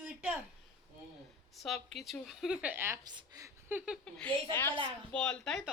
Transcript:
Twitter. সব কিছু apps. এই সব চালায়। বল, তাই তো।